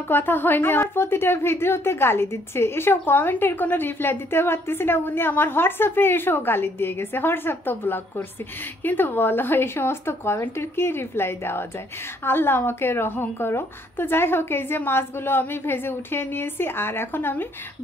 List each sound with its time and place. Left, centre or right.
0.1 s a woman's voice: left